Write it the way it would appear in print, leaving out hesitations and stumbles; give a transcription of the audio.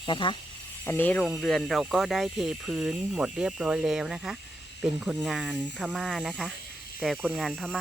นะคะ อันนี้โรงเรือนเราก็ได้เทพื้นหมดเรียบร้อยแล้วนะคะ เป็นคนงานพม่านะคะ แต่คนงานพม่า